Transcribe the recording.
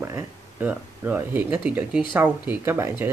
Mã. Được. Rồi hiện các tùy chọn chuyên sâu thì các bạn sẽ.